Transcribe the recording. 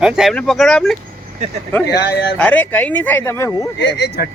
હા, સાહેબને પકડો આપને. અરે, કઈ નહીં થાય, તમે હું એ.